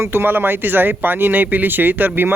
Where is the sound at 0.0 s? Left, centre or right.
Right.